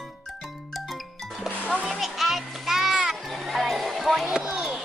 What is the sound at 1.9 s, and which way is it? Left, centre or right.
Children playing, centre.